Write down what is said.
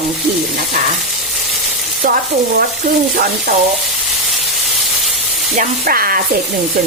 2 ขีดนะคะ ซอสปรุงรสครึ่งช้อนโต๊ะ น้ำปลาเศษ1ส่วน